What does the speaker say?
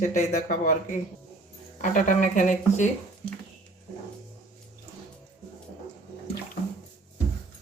সেটাই দেখাবো আর কি। আটাটা মেখে নিচ্ছি।